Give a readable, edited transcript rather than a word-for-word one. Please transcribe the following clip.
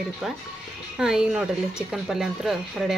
ರೀಪ. ಹಾಂ, ಈಗ ನೋಡ್ರಿ ಇಲ್ಲಿ ಚಿಕನ್ ಪಲ್ಯ ಅಂತೂ ರೆಡಿ.